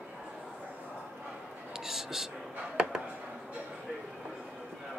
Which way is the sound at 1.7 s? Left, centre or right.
Centre.